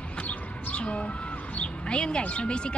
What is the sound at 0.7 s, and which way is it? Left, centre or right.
Speech, left.